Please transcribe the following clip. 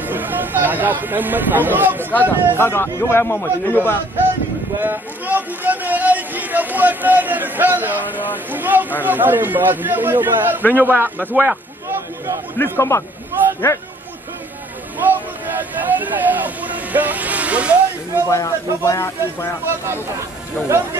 Kaga ku dan matsa. Kaga, yo bayan mama, yo baya. Ku zo ku ga mai aiki da Muwatta da risala. Ku zo ku ga Dan yo baya, ba su waya. Please come back. Yeah. Babu gagararre a gurinka. Wallahi. Yo baya, yo baya, yo baya. Yawwa.